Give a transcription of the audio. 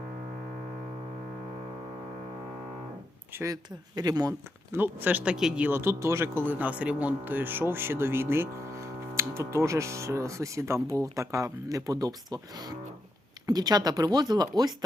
Чуєте? Ремонт. Ну, це ж таке діло. Тут теж, коли у нас ремонт йшов ще до війни, то теж ж сусідам було таке неподобство. Дівчата привозила ось.